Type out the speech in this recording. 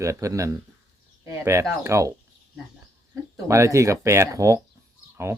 กิดเพิ่นนั่น 89 นั่นล่ะมันตรง บ้านเลขที่กับ86เอา